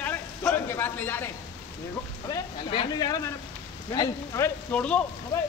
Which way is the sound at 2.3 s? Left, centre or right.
Left.